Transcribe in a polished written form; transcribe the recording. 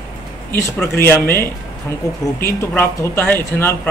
इस प्रक्रिया में हमको प्रोटीन तो प्राप्त होता है, एथेनॉल।